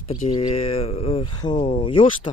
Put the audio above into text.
Йошта.